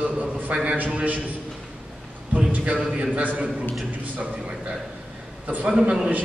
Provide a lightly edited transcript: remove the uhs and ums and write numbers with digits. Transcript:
Of the financial issues, putting together the investment group to do something like that. The fundamental issue.